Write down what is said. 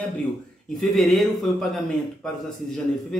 abril. Em fevereiro foi o pagamento para os nascidos em janeiro e fevereiro.